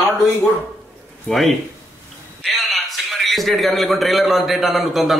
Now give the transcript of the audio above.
Not doing good. Why? లేదన్నా, cinema release date కానీ లేకుంటే trailer launch date అన్న నువ్వు.